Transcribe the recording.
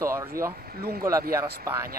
Lungo la via Raspagna.